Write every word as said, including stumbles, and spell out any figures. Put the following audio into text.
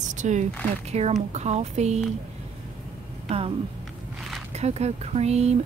Too. We have caramel coffee, um, cocoa cream.